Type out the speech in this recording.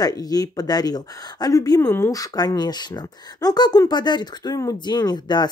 Ей подарил. А любимый муж, конечно. Но как он подарит, кто ему денег даст?